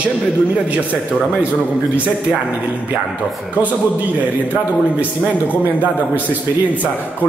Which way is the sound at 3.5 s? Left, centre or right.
Right.